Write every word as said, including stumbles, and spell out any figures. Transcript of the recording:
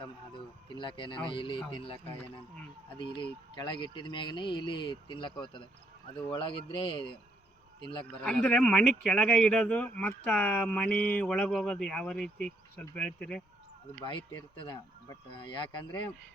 ಅದು ತಿನ್ಲಕ್ಕ ಏನಾನ ಇಲಿ ತಿನ್ಲಕ್ಕ ಏನಾನ ಹ್ಮ್. ಅದು ಇಲಿ ಕೆಳಗೆ ಇಟ್ಟಿದ ಮ್ಯಾಗನೇ ಇಲಿ ತಿನ್ಲಕ್ಕ ಹೋಗ್ತದ. ಅದು ಒಳಗಿದ್ರೆ ತಿನ್ಲಕ್ ಬರಲ್ಲ. ಅಂದರೆ ಮಣಿ ಕೆಳಗೆ ಇಡೋದು ಮತ್ತು ಮಣಿ ಒಳಗೆ ಹೋಗೋದು ಯಾವ ರೀತಿ ಸ್ವಲ್ಪ ಹೇಳ್ತೀರಿ? ಅದು ಬಾಯಿ ತೆರ್ತದ, ಬಟ್ ಯಾಕಂದ್ರೆ.